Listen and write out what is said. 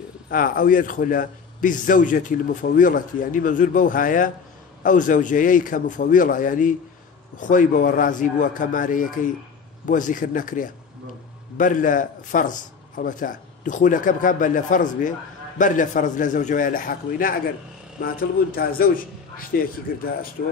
أو يدخل بالزوجة المفوضة، يعني منزول بو هايا أو زوجيي كمفوضة، يعني خوي بو الرازي بوا كماريكي بو ذكر نكريه بر لفرض، هەڵبەتە دخولەکە بکە بەر لە فەرز بێ، بەر لە فەرز لە زەوجەوەیە لە حاکمەی نا، ئەگەر ماتڵ بوون تا زەوج شتێکی گرتە ئەستۆ.